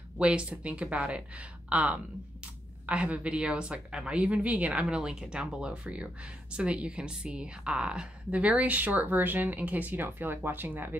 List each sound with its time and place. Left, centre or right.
0.2 s speech: centre; by 11.0 s right